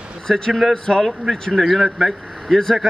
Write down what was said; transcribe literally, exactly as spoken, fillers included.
Seçimleri sağlıklı biçimde yönetmek, Y S K